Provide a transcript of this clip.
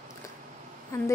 அந்த